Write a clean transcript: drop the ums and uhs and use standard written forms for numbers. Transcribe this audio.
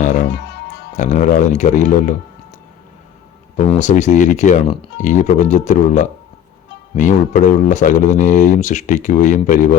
ആരാണ്? അങ്ങനെ ഒരാളെ എനിക്കറിയില്ലല്ലോ. അപ്പോൾ മൂസ വിശദീകരിക്കുകയാണ്, ഈ പ്രപഞ്ചത്തിലുള്ള നീ ഉൾപ്പെടെയുള്ള സകലതിനെയും സൃഷ്ടിക്കുകയും